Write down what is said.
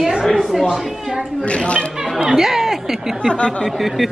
Yay!